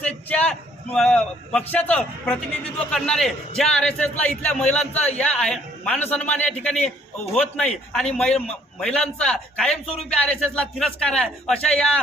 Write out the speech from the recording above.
च्या पक्षाचं प्रतिनिधित्व करणारे ज्या RSSला इथल्या महिलांचा या मानसन्मान या ठिकाणी होत नाही आणि महिलांचा कायमस्वरूपी RSSला तिरस्कार आहे, अशा या.